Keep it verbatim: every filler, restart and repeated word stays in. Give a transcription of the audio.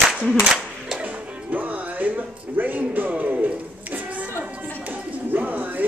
Rhyme rainbow. Rhyme.